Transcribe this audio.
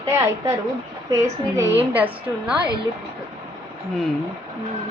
అవుతారు. ఫేస్ మీద ఏం డస్ట్ ఉన్నా వెళ్ళిపోతుంది.